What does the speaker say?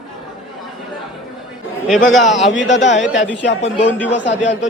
हे बघा, अवी दादा आहे. त्या दिवशी आपण 2 दिवस आधी आलतो.